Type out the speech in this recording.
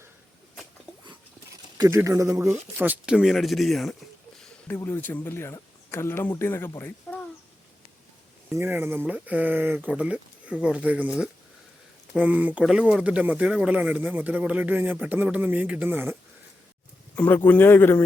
കിട്ടിയിട്ടുണ്ട്. നമുക്ക് ഫസ്റ്റ് മീൻ അടിച്ചിരിക്കുകയാണ്. അടിപൊളി ഒരു ചെമ്പല്ലിയാണ്, കല്ലടമുട്ടി എന്നൊക്കെ പറയും. ഇങ്ങനെയാണ് നമ്മൾ കുടൽ കോർത്തേക്കുന്നത്. അപ്പം കുടൽ കോർത്തിട്ട് മത്തിയുടെ കുടലാണ് ഇടുന്നത്. മത്തിയുടെ കുടലിട്ട് കഴിഞ്ഞാൽ പെട്ടെന്ന് പെട്ടെന്ന് മീൻ കിട്ടുന്നതാണ്. നമ്മുടെ കുഞ്ഞായിക്കൊരു.